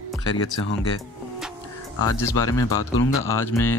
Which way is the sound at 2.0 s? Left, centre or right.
Centre.